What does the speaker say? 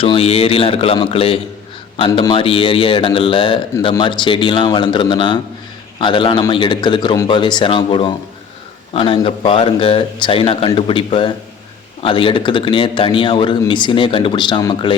ஏரிலாம் இருக்கலாம் மக்களே. அந்த மாதிரி ஏரியா இடங்கள்ல இந்த மாதிரி செடியெலாம் வளர்ந்துருந்துன்னா அதெல்லாம் நம்ம எடுக்கிறதுக்கு ரொம்பவே சிரமப்படுவோம். ஆனால் இங்கே பாருங்கள், சைனா கண்டுபிடிப்பை அதை எடுக்கிறதுக்குனே தனியாக ஒரு மிஷினே கண்டுபிடிச்சிட்டாங்க மக்களே.